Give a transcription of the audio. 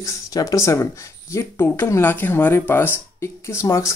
Chapter 7, ये total मिला के हमारे पास 21 मार्क्स।